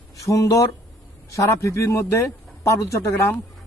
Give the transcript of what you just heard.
সুন্দর সারা পৃথিবীর মধ্যে পার্বত্য চট্টগ্রাম।